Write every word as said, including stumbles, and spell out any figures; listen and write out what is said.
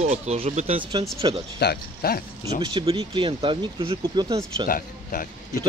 O to, żeby ten sprzęt sprzedać. Tak, tak. No. Żebyście byli klientami, którzy kupią ten sprzęt. Tak, tak. I to